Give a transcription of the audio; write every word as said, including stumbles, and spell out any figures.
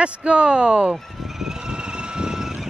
Let's go.